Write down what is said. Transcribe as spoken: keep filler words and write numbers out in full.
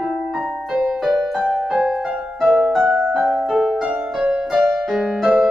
(no speech)